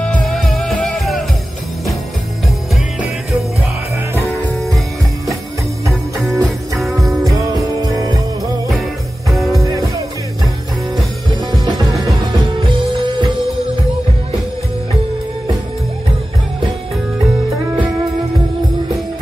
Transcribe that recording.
We need the water. Oh.